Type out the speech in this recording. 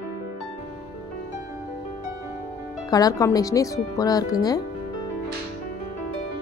Colour காம்பினேஷனே சூப்பராக இருக்குங்க.